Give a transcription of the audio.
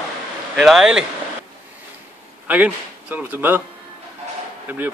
Det er dejligt. Hej igen, så er der bestilt mad. Den bliver.